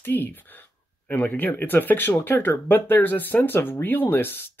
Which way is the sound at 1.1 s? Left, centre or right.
Left.